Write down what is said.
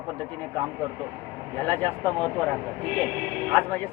पद्धतीने काम करतो, याला जास्त महत्त्व राहतं. ठीक आहे. आज माझे.